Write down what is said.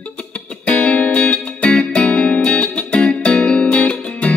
(no speech)